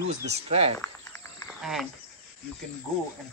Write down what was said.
Use this track and you can go and